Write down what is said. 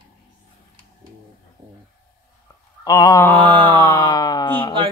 Ah.